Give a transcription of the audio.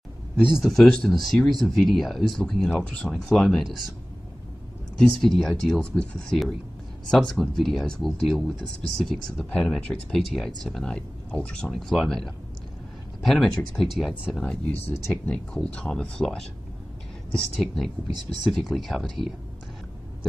This is the first in a series of videos looking at ultrasonic flow meters. This video deals with the theory. Subsequent videos will deal with the specifics of the Panametrics PT878 ultrasonic flow meter. The Panametrics PT878 uses a technique called time of flight. This technique will be specifically covered here. There